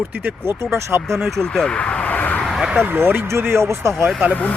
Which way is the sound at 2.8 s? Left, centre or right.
Right.